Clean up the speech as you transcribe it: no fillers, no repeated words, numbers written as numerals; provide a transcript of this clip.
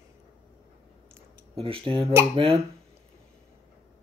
Understand, rubber band?